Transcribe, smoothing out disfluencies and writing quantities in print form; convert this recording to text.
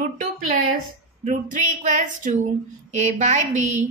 Root 2 plus root 3 equals to a by b.